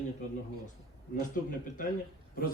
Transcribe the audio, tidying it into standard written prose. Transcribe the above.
Прийнято одноголосно. Наступне питання про